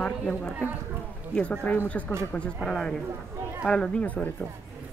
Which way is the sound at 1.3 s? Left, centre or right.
Centre.